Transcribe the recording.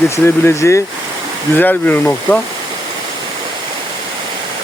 Geçirebileceği güzel bir nokta.